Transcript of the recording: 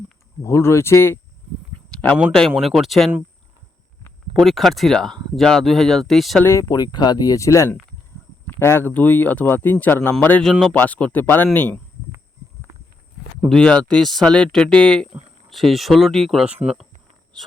ভুল রয়েছে, এমনটাই মনে করছেন পরীক্ষার্থীরা, যারা 2023 সালে পরীক্ষা দিয়েছিলেন, 1, 2 অথবা 3, 4 নাম্বারের জন্য পাস করতে পারেননি। 2023 সালে টেটে সেই 16টি প্রশ্ন।